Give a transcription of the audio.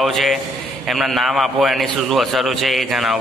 છે, એમના નામ આપો, એની શું શું અસરો છે એ જણાવો.